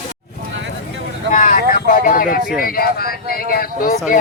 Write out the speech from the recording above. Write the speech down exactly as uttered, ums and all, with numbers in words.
પરગટ છે. પાછળ.